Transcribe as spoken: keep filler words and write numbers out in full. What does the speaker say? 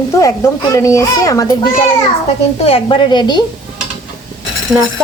কিন্তু একদম তুলে নিয়েছি। আমাদের বিকালের নাস্তা কিন্তু একবারে রেডি। নাস্তা।